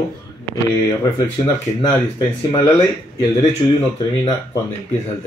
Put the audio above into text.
Reflexionar que nadie está encima de la ley y el derecho de uno termina cuando empieza el de